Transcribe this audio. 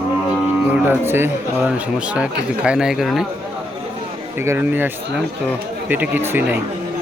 গরুটা হচ্ছে ওলানের সমস্যা, কিছু খায় না এই কারণে নিয়ে আসছিলাম। তো পেটে কিছুই নাই।